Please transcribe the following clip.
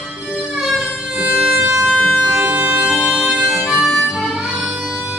(no speech)